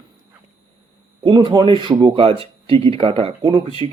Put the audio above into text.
কোনো ধরনের শুভ কাজ, টিকিট কাটা, কোনো কিছু।